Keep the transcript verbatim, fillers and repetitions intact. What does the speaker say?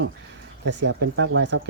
จะเสียบเป็นปลั๊ก Y socket.